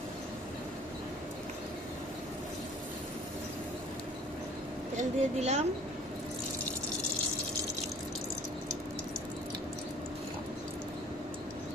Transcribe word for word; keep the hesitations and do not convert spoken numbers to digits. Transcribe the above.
তেল দিয়ে দিলাম।